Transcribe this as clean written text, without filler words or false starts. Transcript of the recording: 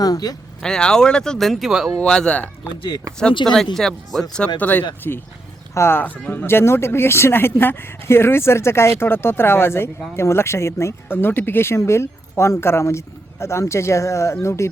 Okay. आणि आवडला तर धनती वाजा. कोणची? सबस्क्राईबची. हा, ज्या नोटिफिकेशन आहेत ना, हे रोहित सरचं काय थोडा तोत्रा आवाज आहे, त्यामुळे लक्षात येत नाही. Notification bell on करा, म्हणजे आमच्या ज्या.